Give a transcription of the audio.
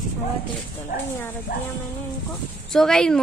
हवा तेज चल रही है, यहाँ रख दिया मैंने इनको। So guys.